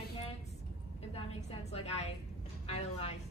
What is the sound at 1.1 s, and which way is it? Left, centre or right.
A woman's voice, left.